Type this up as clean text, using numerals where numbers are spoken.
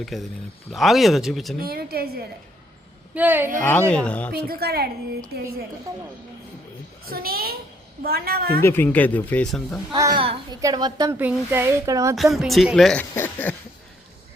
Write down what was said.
అది నేను ఎప్పుడు ఆగేదా చూపించండి. నేను టేస్ట్ చేయలే. ఆగేదా? Pink colour taste చేయలే. సునీ, బాగున్నావా? తింటే పింక్ అయితే ఫేస్ అంతా. ఇక్కడ మొత్తం పింక్ అయ్యి, ఇక్కడ మొత్తం పింక్. చీలే.